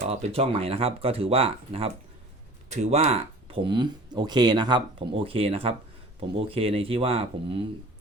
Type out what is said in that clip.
ก็เป็นช่องใหม่นะครับ ก็ถือว่านะครับ ถือว่าผมโอเคนะครับ ผมโอเคนะครับ ผมโอเคในที่ว่าผม